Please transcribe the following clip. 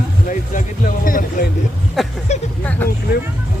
Life ജാക്കറ്റിലാവുമ്പോ മനസ്സിലായില്ലേ? ഈ പൂക്കിലും.